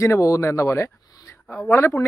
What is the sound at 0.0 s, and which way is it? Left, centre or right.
Speech, left.